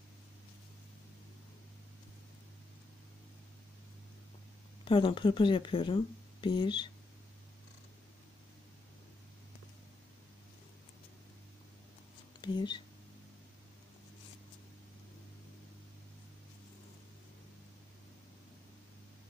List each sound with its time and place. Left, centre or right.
4.8 s speech: centre
12.4 s speech: centre